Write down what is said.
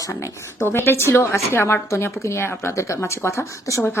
নাই। তো এটাই ছিল আজকে আমার তনি আপুকে নিয়ে আপনাদের মাঝে কথা। তো সবাই।